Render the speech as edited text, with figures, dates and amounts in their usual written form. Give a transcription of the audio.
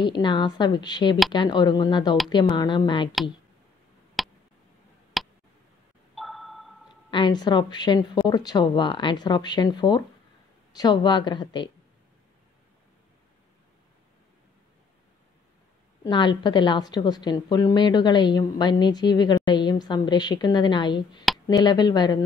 NASA വിക്ഷേപിക്കാൻ ഒരുങ്ങുന്ന ദൗത്യമാണ് Maggi? Answer option 4 ചൊവ്വ. ആൻസർ ഓപ്ഷൻ 4 ചൊവ്വ ഗ്രഹത്തെ. 40 ലാസ്റ്റ് ക്വസ്റ്റ്യൻ. പുൽമേടുകളെയും വന്യജീവികളെയും സംരക്ഷിക്കുന്നതിനായി നിലവിൽ വരുന്ന